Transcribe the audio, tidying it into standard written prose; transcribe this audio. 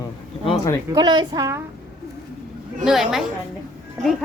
อ๋อ อันนี้คือ ก็เลยช้า เหนื่อยไหม สวัสดี